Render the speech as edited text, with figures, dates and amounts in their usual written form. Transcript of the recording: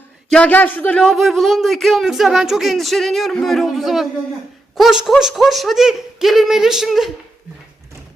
Ya gel şurada lavaboyu bulalım da yıkayalım Yüksel. Ben çok endişeleniyorum böyle olduğu zaman. Gel, gel, gel. Koş koş koş hadi gelir melir şimdi.